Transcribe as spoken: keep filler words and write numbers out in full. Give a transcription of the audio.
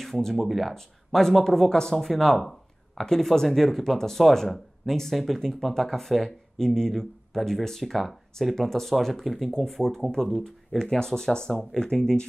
Fundos imobiliários. Mais uma provocação final. Aquele fazendeiro que planta soja, nem sempre ele tem que plantar café e milho para diversificar. Se ele planta soja é porque ele tem conforto com o produto, ele tem associação, ele tem identificação.